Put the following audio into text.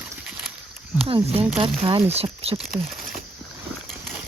ฟังเสียงกัดขานี่ชับๆเลย